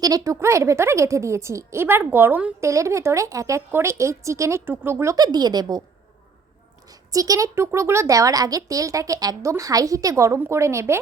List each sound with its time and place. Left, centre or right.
0.0 s speech: right
0.3 s a woman's voice: right
2.6 s a woman's voice: right
5.1 s speech: right
7.1 s a woman's voice: right